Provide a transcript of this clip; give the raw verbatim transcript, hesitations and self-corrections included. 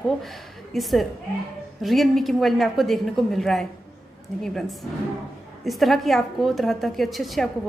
आपको इस रियलमी के मोबाइल में आपको देखने को मिल रहा है। देखिए फ्रेंड्स, इस तरह की आपको तरह तरह के अच्छे अच्छे आपको।